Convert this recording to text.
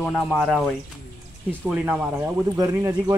મારા હોય, ખિસકોલીના મારા હોય, આવું બધું ઘરની નજીક.